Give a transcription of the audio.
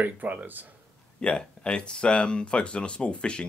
Brothers. Yeah, it's focused on a small fishing